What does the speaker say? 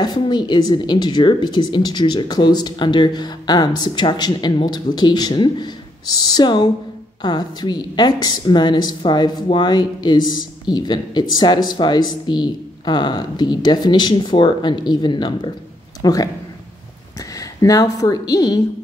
Definitely is an integer because integers are closed under subtraction and multiplication. So 3x minus 5y is even. It satisfies the definition for an even number. Okay. Now for e,